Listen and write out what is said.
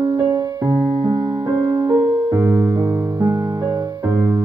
(no speech)